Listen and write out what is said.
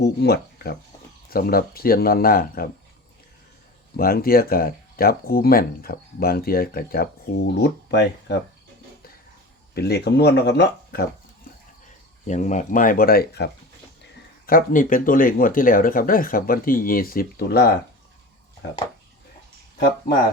งวดครับสำหรับเซียนนอนนาครับ บางเทียก็จับคู่แม่นครับ บางเทียก็จับคู่หลุดไปครับ เป็นเลขคำนวณเนาะครับเนาะครับ ยังมากมายบ่ได้ครับ ครับนี่เป็นตัวเลขงวดที่แล้วนะครับเด้อครับ วันที่ 20 ตุลา ครับ ครับมา